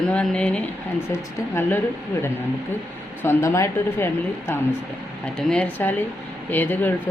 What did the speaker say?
എന്ന് പറഞ്ഞതിന് അനുസരിച്ചിട്ട് നല്ലൊരു വീട് തന്നെ, നമുക്ക് സ്വന്തമായിട്ടൊരു ഫാമിലി താമസിക്കാം. മറ്റെന്ന് വിചാരിച്ചാൽ ഏത് ഗൾഫ്.